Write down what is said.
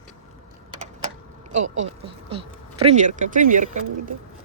О, о, о, о. Примірка, примірка буде.